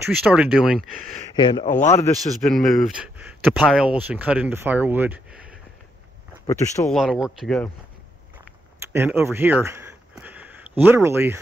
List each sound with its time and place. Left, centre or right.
0.0 s speech: centre
1.3 s speech: centre
1.7 s speech: left
2.4 s speech: centre
6.4 s speech: centre
7.0 s speech: centre
8.9 s speech: centre